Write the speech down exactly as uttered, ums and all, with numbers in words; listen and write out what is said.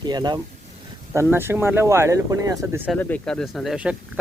की याला तणनाशक मारल्या वाळेल पण असं दिसायला बेकार दिसणार. त्यापेक्षा.